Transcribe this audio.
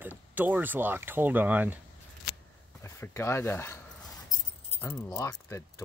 The door's locked. Hold on. I forgot to unlock the